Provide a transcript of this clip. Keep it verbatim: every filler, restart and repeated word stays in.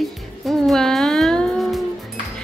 Wow!